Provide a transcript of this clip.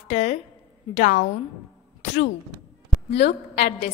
After, down, through. Look at this.